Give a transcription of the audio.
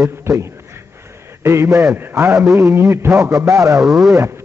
15th. Amen. I mean, you talk about a rift.